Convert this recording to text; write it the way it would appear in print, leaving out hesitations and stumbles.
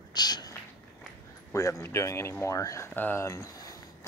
Which we haven't been doing anymore.